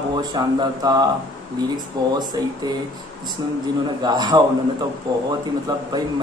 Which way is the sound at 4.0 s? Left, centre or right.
Centre.